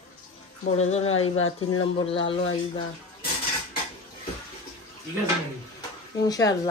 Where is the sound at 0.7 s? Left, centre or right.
Left.